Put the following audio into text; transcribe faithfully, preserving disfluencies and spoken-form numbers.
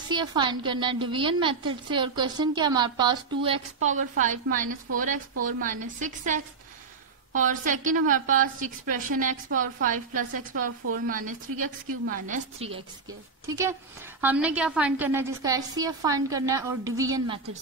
C F find करना है division method से और क्वेश्चन क्या हमारे पास two x power five minus four x four minus six x और सेकंड हमारे पास expression x power five plus x power four minus three x cube minus three x square। ठीक है, हमने क्या फाइंड करना है, जिसका H C F find करना है और डिवीजन मेथड।